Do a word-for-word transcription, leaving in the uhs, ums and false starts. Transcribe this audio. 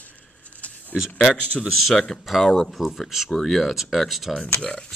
Is x to the second power a perfect square? Yeah, it's x times x.